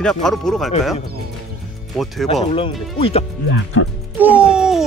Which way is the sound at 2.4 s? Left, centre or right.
Centre.